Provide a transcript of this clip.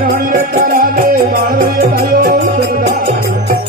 रानी रे तारा दे बालो ये भायो।